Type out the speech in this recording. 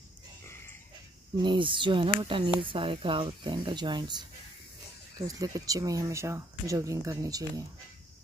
नीज जो है ना बेटा, नीज सारे ख़राब होते हैं इनका जॉइंट्स, तो इसलिए कच्चे में ही हमेशा जॉगिंग करनी चाहिए।